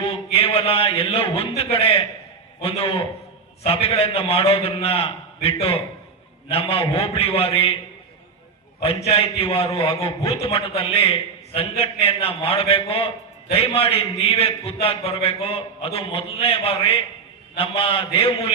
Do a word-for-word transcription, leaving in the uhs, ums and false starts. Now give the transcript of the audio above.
ಕೇವಲ ಎಲ್ಲೋ ಒಂದು ಕಡೆ ಒಂದು ಸಭೆಗಳನ್ನ ಮಾಡೋದನ್ನ ಬಿಟ್ಟು ನಮ್ಮ ಹೋಬಳಿವಾರಿ, ಪಂಚಾಯಿತಿವಾರು ಹಾಗೂ ಬೂತ್ ಮಟ್ಟದಲ್ಲಿ ಸಂಘಟನೆಯನ್ನ ಮಾಡಬೇಕು. ದಯಮಾಡಿ ನೀವೇ ಖುದ್ದಾಗಿ ಬರಬೇಕು. ಅದು ಮೊದಲನೇ ಬಾರಿ ನಮ್ಮ ದೇವಮೂಲೆ.